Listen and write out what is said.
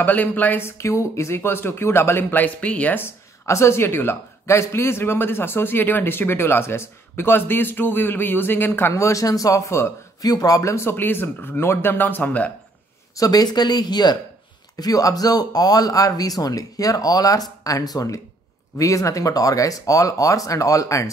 Double implies Q is equals to Q double implies P. Yes. Associative law. Guys, please remember this associative and distributive laws, guys, because these two we will be using in conversions of few problems. So please note them down somewhere. So basically here, if you observe, all are V's only. Here all are ands only. V is nothing but OR, guys. All ORs and all ands.